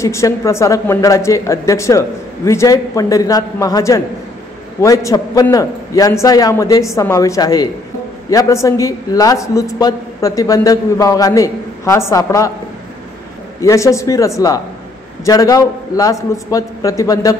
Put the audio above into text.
शिक्षण प्रसारक मंडळाचे अध्यक्ष विजय पंढरीनाथ महाजन वय 56 यांचा यामध्ये समावेश आहे. या प्रसंगी लाचलुचपत प्रतिबंधक विभागाने हा सापळा यशस्वी रचला. जळगाव लाचलुचपत प्रतिबंधक.